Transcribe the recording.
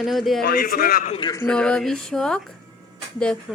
এখানেও দেওয়া রয়েছে নবাবী শখ। দেখো।